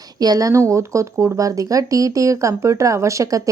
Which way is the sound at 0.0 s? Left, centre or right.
Right.